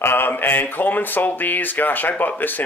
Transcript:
And Coleman sold these, gosh, I bought this in